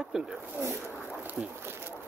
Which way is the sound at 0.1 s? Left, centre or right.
Centre.